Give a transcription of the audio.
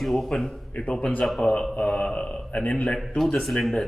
You open, it opens up an inlet to the cylinder.